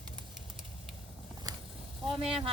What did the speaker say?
พ่อแม่พา